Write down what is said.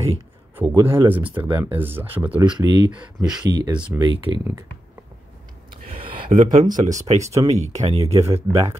اهي في وجودها لازم استخدام is، عشان ما تقوليش ليه مش he is making. The pencil is space to me. Can you give it back؟